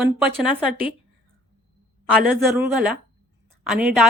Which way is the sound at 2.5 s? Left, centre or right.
Centre.